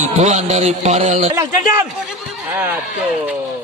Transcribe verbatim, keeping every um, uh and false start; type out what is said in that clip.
Tipuan dari Farel. Balas dendam. Aduh.